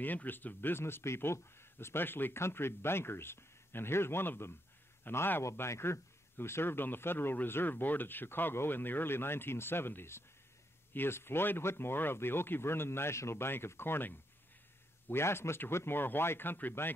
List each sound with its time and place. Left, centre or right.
0.0 s speech: left
5.4 s speech: left